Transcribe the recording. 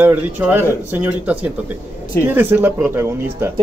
Haber dicho, a ver, señorita, siéntate. Sí. ¿Quieres ser la protagonista?